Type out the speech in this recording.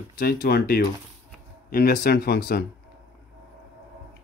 चाहिँ 20 हो investment function.